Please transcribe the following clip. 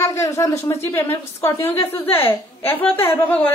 কালকে সন্ধ্যার সময় চিপে স্কটিও গেছে যে, এরপরে তো হের বাবা ঘরে।